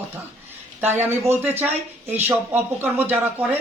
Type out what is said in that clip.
কথা। তাই আমি বলতে চাই, এইসব অপকর্ম যারা করে।